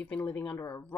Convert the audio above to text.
You've been living under a